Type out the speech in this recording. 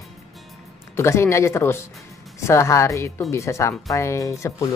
Tugasnya ini aja terus. Sehari itu bisa sampai 10.